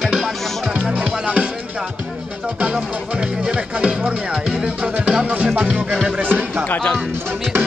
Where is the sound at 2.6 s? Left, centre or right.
Right.